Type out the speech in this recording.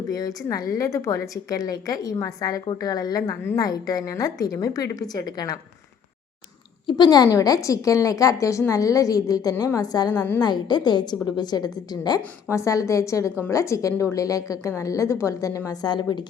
ഉപയോഗിച്ച് നല്ലതുപോലെ ചിക്കനിലേക്ക് ഈ മസാലക്കൂട്ടുകളെല്ലാം നന്നായിട്ട് തന്നെ ഒന്ന് തിരുമ്മി പിടിപ്പിച്ചെടുക്കണം. ഇപ്പം ഞാനിവിടെ ചിക്കനിലേക്ക് അത്യാവശ്യം നല്ല രീതിയിൽ തന്നെ മസാല നന്നായിട്ട് തേച്ച് പിടിപ്പിച്ചെടുത്തിട്ടുണ്ട്. മസാല തേച്ചെടുക്കുമ്പോൾ ചിക്കന്റെ ഉള്ളിലേക്കൊക്കെ നല്ലതുപോലെ തന്നെ മസാല പിടിക്കും.